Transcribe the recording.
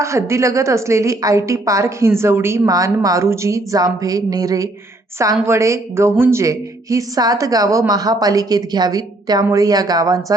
हद्दीलगत असलेली IT park Hinjawadi, Maan, Maruji, Jambhe, Nere, Sangwade, Gahunje ही 7 गावं महापालिकेत घ्यावीत. त्यामुळे या गावांचा.